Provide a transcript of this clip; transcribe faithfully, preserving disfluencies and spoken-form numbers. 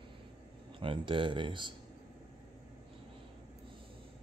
Right there it is.